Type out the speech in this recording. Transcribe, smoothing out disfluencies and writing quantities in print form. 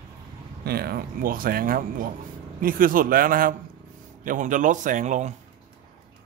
เนี่ยบวกแสงครับบวกนี่คือสุดแล้วนะครับ เดี๋ยวผมจะลดแสงลง